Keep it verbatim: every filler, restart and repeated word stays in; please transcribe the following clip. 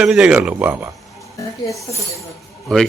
বেজে গেল বাবা। ওই।